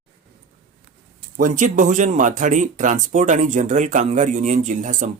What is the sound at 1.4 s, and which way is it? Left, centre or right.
Speech, right.